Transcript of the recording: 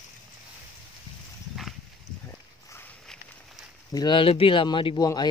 Bila lebih lama dibuang air.